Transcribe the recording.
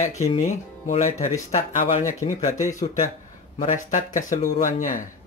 Kayak gini, mulai dari start awalnya gini berarti sudah merestart keseluruhannya.